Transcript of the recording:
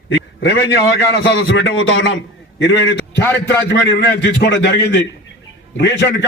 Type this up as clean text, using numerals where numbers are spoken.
Revenue అవగాహన సదస్సు పెట్టబోతా ఉన్నాం. 28 చారిత్రాత్మక నిర్ణయాలు తీసుకోవడం జరిగింది. రేషన్.